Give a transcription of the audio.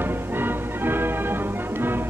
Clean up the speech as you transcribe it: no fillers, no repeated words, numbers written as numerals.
(no speech)